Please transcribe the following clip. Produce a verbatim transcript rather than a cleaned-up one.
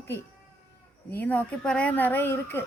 നീ നോക്കി പറയാൻ നിറയെ ഇருக்கு.